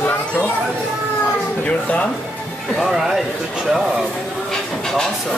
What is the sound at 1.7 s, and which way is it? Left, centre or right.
Speech, left.